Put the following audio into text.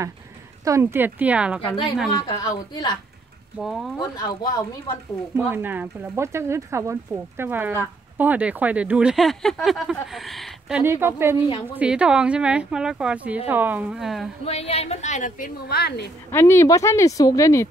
ต้นเตี้ยๆ แล้วก็ อยากได้นั่น หน่อก็เอาติล่ะ บ่ คนเอาบ่เอา มีบ่อนปลูกบ่ มื้อหน้าพุ่นละ บ่จักอึดค่ะบ่อนปลูก แต่ว่า นั่นล่ะ บ่ได้ค่อยได้ดูแล อันนี้ก็เป็นสีทองใช่ไหม มะละกอสีทอง เออ หน่วยใหญ่มันอ้ายนั่นเป็นมื้อวานนี่ อันนี้บ่ทันได้สุกเด้นี่